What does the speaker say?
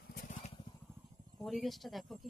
পরিবেশটা দেখো কি।